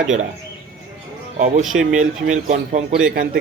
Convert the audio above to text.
জোড়া। অবশ্যই male female confirm করে এখান থেকে।